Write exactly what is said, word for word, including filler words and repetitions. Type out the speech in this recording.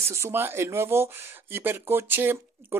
Se suma el nuevo hipercoche.